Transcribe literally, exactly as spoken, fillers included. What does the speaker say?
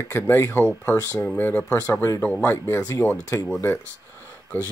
Canejo person, man, that person I really don't like, man, is he on the table next? Because